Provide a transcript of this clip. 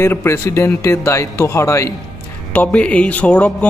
প্রেসিডেন্টের দায়িত্ব হারায়। তবে এই সৌরভ।